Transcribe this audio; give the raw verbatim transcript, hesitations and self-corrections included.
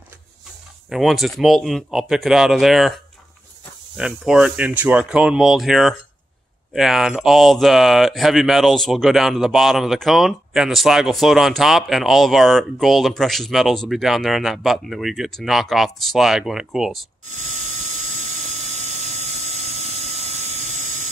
And once it's molten, I'll pick it out of there and pour it into our cone mold here. And all the heavy metals will go down to the bottom of the cone, and the slag will float on top, and all of our gold and precious metals will be down there in that button that we get to knock off the slag when it cools.